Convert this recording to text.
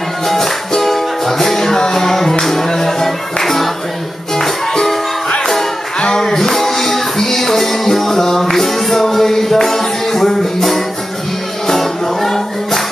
I get high when I my friend. How do you feel when your love is away? Does it worry you to be alone?